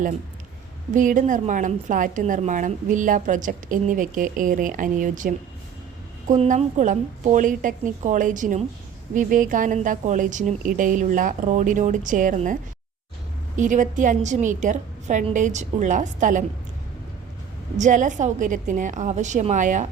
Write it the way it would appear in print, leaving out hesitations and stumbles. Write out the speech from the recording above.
വീട് നിർമ്മാണം, ഫ്ളാറ്റ് നിർമ്മാണം, വില്ല പ്രൊജക്ട് എന്നിവയ്ക്ക് ഏറെ അനുയോജ്യം. കുന്നംകുളം പോളിടെക്നിക് കോളേജിനും വിവേകാനന്ദ കോളേജിനും ഇടയിലുള്ള റോഡിനോട് ചേർന്ന് 25 മീറ്റർ ഫ്രണ്ടേജ് ഉള്ള സ്ഥലം. ജലസൗകര്യത്തിന് ആവശ്യമായ.